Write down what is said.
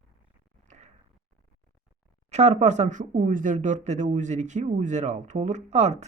Çarparsam şu u üzeri 4'te de u üzeri 2 u üzeri 6 olur. Artı.